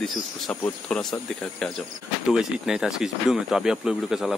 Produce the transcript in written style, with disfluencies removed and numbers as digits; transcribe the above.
उसको सपोर्ट थोड़ा सा दिखा के आ जाओ। तो गाइस इतना ही था आज की इस वीडियो में। तो अभी आप लोग वीडियो कैसा लगा।